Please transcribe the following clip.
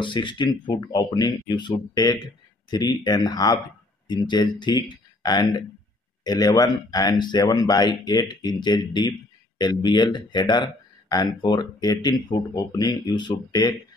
16-foot opening, you should take 3.5 inches thick and 11 and 7 by 8 inches deep LVL header, and for 18-foot opening you should take